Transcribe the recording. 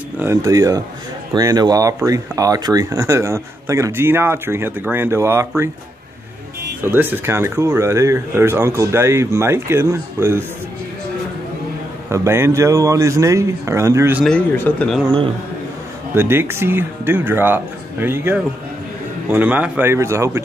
At the Grand Ole Opry. Autry. Thinking of Gene Autry at the Grand Ole Opry. So this is kind of cool right here. There's Uncle Dave Macon with a banjo on his knee or under his knee or something. I don't know. The Dixie Dewdrop. There you go. One of my favorites. I hope it.